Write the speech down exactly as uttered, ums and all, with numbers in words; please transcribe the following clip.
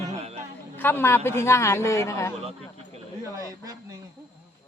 ค่ำมาไปถึงอาหารเลยนะคะ อะไรแป๊บนึง